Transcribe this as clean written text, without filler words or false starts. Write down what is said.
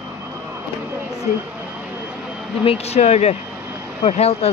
See? To make sure that for health.